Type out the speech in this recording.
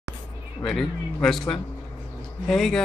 Ready? Where's Clem? Hey guys.